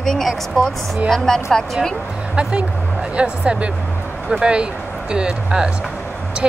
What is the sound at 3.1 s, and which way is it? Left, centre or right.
Speech, right.